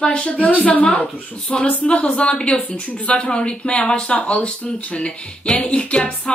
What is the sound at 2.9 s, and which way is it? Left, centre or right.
Speech, left.